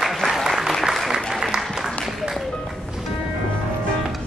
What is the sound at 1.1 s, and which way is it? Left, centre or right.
Applause, centre.